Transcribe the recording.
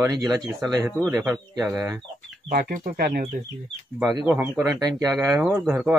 जिला चिकित्सालय हेतु रेफर किया गया है। बाकी को क्या निर्देश दिए? बाकी को होम क्वारंटाइन किया गया है और घर को।